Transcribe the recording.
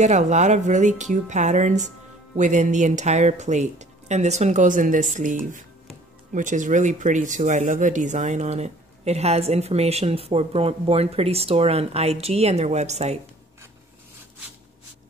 Get a lot of really cute patterns within the entire plate. And this one goes in this sleeve, which is really pretty too. I love the design on it. It has information for Born Pretty Store on IG and their website.